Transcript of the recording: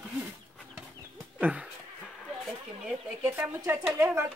Es que mire, es que esta muchacha le va.